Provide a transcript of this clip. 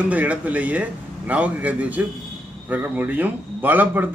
இருந்த இடத்திலேயே நவக்கு கதிர்வீச்சு பெற முடியும், பலப்படுத்த.